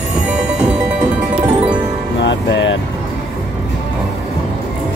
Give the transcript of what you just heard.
Not bad.